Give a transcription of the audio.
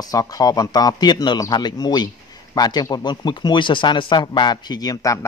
សខបន្តទៀតនៅលំហាត់លេខ1។ បាទអញ្ចឹងបងប្អូនក្មួយៗសិស្សានុសិស្សបាទព្យាយាមតាម